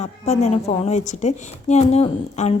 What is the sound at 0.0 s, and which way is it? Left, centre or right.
A woman's voice, left.